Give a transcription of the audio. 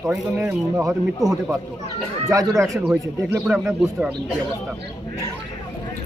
অনেকজনের হয়তো মৃত্যু হতে পারতো, যা জোরে অ্যাক্সিডেন্ট হয়েছে। দেখলে পরে আপনার বুঝতে পারবেন কী অবস্থা।